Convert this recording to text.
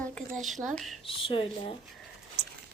Arkadaşlar. Şöyle.